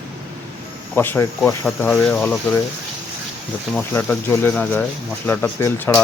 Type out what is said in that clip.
কষাতে হবে ভালো করে, যাতে মশলাটা জ্বলে না যায়। মশলাটা তেল ছাড়া।